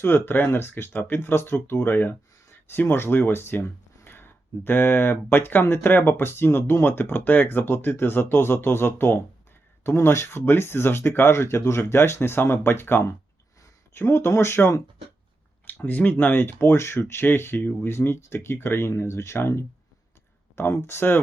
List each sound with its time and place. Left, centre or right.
0.0 s speech: left
15.6 s speech: left